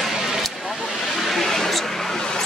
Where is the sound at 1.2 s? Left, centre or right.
Centre.